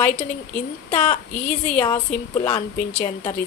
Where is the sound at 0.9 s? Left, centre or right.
Left.